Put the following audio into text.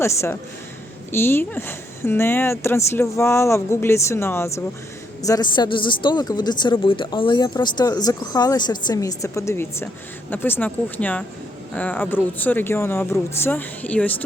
І не транслювала в гуглі цю назву. Зараз сяду за столик і буду це робити. Але я просто закохалася в це місце. Подивіться. Написана кухня Абруццо, регіону Абруццо. І ось тут.